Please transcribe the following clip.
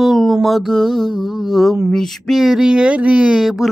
Bulmadım hiçbir yeri.